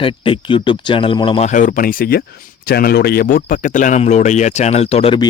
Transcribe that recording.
Tech YouTube channel மூலமாக விற்பனை செய்ய சேனலுடைய போட் பக்கத்தில் நம்மளுடைய சேனல் தொடர்பு.